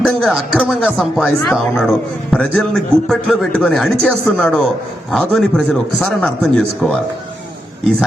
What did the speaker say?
అడ్డంగా అక్రమంగా సంపాదిస్తా ఉన్నాడో, ప్రజల్ని గుప్పెట్లో పెట్టుకొని అణిచేస్తున్నాడో ఆదోని ప్రజలు ఒకసారి అర్థం చేసుకోవాలి. ఈ